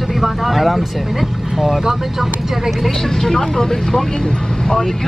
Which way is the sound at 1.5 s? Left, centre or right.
Centre.